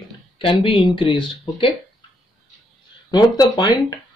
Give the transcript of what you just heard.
Can be increased. Okay, note the point.